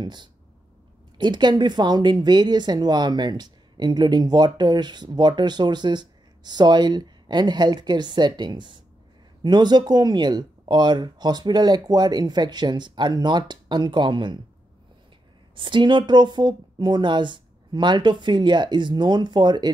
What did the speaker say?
It can be found in various environments, including water sources, soil, and healthcare settings. Nosocomial or hospital-acquired infections are not uncommon. Stenotrophomonas maltophilia is known for